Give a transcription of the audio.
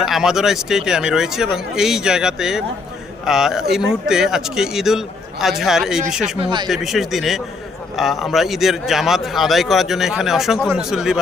আমাদোরা স্টেটে আমি রয়েছি এবং এই জায়গাতে এই মুহূর্তে আজকে ঈদুল আজহার এই বিশেষ মুহূর্তে, বিশেষ দিনে আমরা ঈদের জামাত আদায় করার জন্য এখানে অসংখ্য মুসল্লি।